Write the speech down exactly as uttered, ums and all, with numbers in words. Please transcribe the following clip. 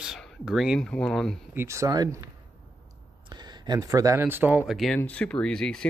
Green, one on each side. And for that install, again, super easy.